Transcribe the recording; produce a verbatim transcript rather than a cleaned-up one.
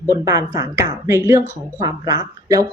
บนบานศาลกล่าวในเรื่องของความรักแล้ว